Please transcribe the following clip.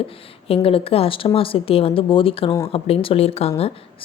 எங்களுக்கு அஷ்டமா சித்தியை வந்து போதிக்கணும் அப்படின்னு சொல்லியிருக்காங்க.